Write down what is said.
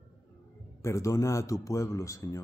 Perdona a tu pueblo, Señor.